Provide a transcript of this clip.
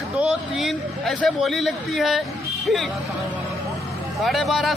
2, 3 ऐसे बोली लगती है। ठीक 12.5।